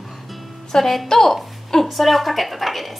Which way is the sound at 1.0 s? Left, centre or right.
Centre.